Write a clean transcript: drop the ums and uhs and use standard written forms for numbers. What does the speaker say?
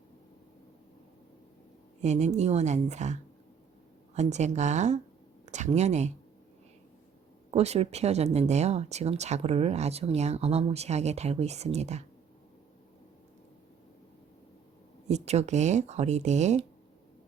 얘는 이원안사. 언젠가 작년에 꽃을 피워줬는데요. 지금 자구를 아주 그냥 어마무시하게 달고 있습니다. 이쪽에 거리대.